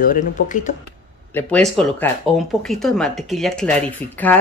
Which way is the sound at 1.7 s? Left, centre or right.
Centre.